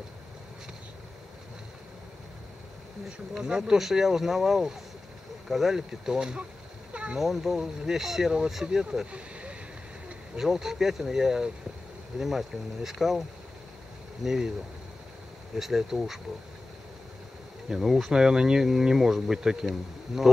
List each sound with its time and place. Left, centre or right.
3.3 s speech: centre
6.9 s a sound: right
7.2 s speech: centre
9.1 s a sound: right
10.4 s speech: centre
14.2 s speech: centre
15.5 s speech: centre
17.6 s speech: centre